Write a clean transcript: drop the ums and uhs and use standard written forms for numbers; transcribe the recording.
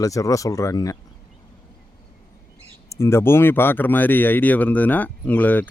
லட்ச ரூபா சொல்கிறாங்க. இந்த பூமி பார்க்குற மாதிரி ஐடியா இருந்ததுன்னா உங்களுக்கு.